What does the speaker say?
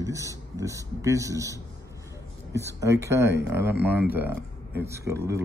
This biz is, it's okay. I don't mind that. It's got a little